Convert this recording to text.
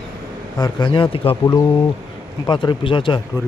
Harganya 34.000 saja,